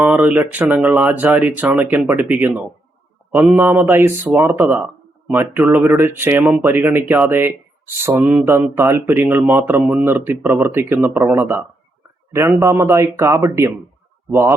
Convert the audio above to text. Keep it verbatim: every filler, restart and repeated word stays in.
ആറ് ലക്ഷണങ്ങൾ ആചാര്യ ചാണക്യൻ പഠിപ്പിക്കുന്നു. ഒന്നാമതായി സ്വാർത്ഥത. മറ്റുള്ളവരുടെ ക്ഷേമം പരിഗണിക്കാതെ സ്വന്തം താൽപ്പര്യങ്ങൾ മാത്രം മുൻനിർത്തി പ്രവർത്തിക്കുന്ന പ്രവണത. രണ്ടാമതായി കാപട്യം.